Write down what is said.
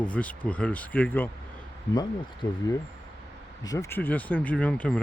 Wyspu Helskiego. Mało kto wie, że w 1939